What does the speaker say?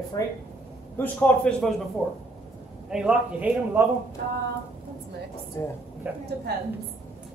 Freight. Who's called FSBOs before? Any luck? You hate them? Love them? It's mixed. Yeah. Okay. Depends.